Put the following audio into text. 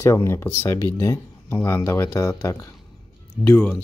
Хотел мне подсобить, да? Ну ладно, давай тогда так. Дон.